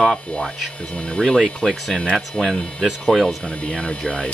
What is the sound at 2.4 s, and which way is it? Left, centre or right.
Speech, left.